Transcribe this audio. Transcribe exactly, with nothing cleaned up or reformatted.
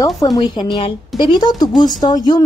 Fue muy genial. Debido a tu gusto, yo